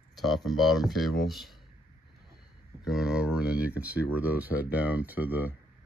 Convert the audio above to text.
Top and bottom cables going over, and then you can see where those head down to the